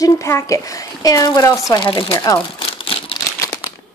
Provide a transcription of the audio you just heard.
Didn't pack it. And what else do I have in here? Oh.